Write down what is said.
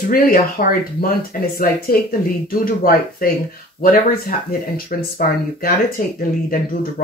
It's really a hard month, and it's like, take the lead, do the right thing. Whatever is happening and transpiring, you've got to take the lead and do the